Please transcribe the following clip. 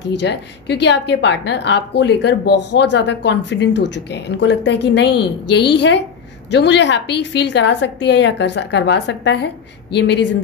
की जाए, क्योंकि आपके पार्टनर आपको लेकर बहुत ज़्यादा कॉन्फिडेंट हो चुके हैं। इनको लगता है कि नहीं, यही है जो मुझे हैप्पी फील करा सकती है या करवा सकता है, ये मेरी ज़िंदगी।